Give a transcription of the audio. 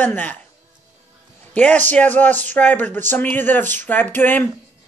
That. Yes, he has a lot of subscribers, but some of you that have subscribed to him,